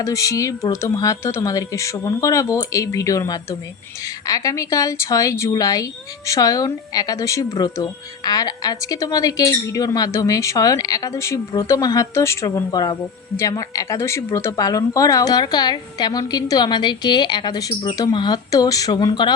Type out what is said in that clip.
একাদশীর ব্রত মাহাত্ম্য তোমাদেরকে শ্রবণ করাবো এই ভিডিওর মাধ্যমে। আগামীকাল 6 জুলাই শয়ন একাদশী ব্রত, আর আজকে তোমাদেরকে এই ভিডিওর মাধ্যমে শয়ন একাদশী ব্রত মাহাত্ম্য শ্রবণ করাবো। যেমন একাদশী ব্রত পালন করাও দরকার, তেমন কিন্তু আমাদেরকে একাদশী ব্রত মাহাত্ম্য শ্রবণ করা।